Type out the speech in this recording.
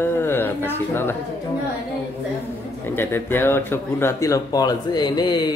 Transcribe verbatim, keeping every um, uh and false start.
Ta chỉ nó này anh chạy tới tiêu cho cú đó tí là bò là dưới này.